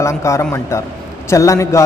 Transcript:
అలంకారం అంటారు. చల్లని.